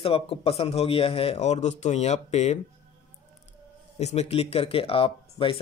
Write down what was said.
सब आपको पसंद हो गया है। और दोस्तों यहाँ पे इसमें क्लिक करके आप वैसा।